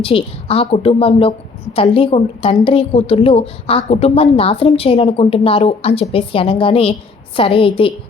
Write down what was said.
ఆ కుటుంబంలో తండ్రి కూతుర్లు ఆ కుటుంబాన్ని నాశనం చేయాలనుకుంటున్నారు అని చెప్పేసి అనగానే, సరే అయితే.